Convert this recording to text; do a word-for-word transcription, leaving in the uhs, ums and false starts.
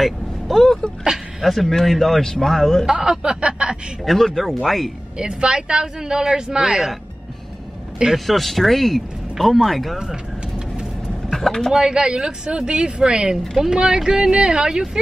Like, oh, that's a million dollar smile. Look. Oh. And look, they're white. It's five thousand dollar smile. They're so straight. Oh my god. Oh my god, you look so different. Oh my goodness, how you feel?